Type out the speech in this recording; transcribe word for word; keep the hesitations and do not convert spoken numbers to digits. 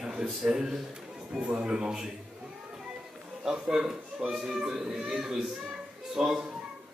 Un peu de sel pour pouvoir le manger. After was it eat with salt.